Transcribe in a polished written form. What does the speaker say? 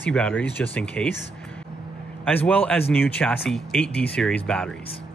Batteries just in case, as well as new chassis 8D series batteries.